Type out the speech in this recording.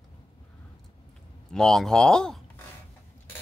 Long haul.